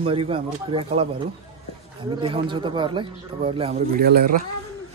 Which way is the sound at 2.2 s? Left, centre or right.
Centre.